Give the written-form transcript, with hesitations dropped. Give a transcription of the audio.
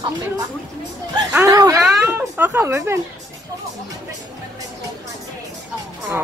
อ้าว เขาขับไม่เป็น